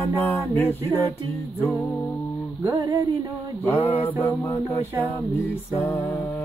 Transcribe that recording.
Nezviratidzo. Gore rino Jesu munoshamisa.